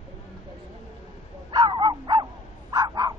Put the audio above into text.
(no speech)